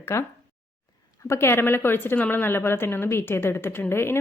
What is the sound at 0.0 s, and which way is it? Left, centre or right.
A woman's voice, left.